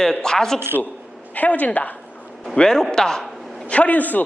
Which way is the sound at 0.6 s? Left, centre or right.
Right.